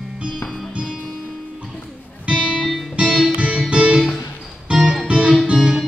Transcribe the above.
(no speech)